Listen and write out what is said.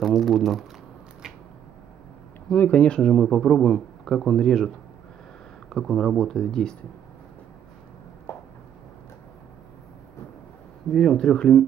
Там угодно. Ну и, конечно же, мы попробуем, как он режет, как он работает в действии. Берем